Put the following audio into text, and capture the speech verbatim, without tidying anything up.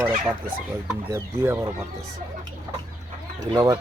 আবারও পারতেছে, কয়েকদিন গ্যাপ দিয়ে আবারও পারতেছে। এগুলো আবার।